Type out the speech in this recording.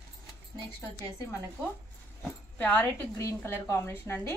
Next వచ్చేసి మనకు parrot green colour combination అండి.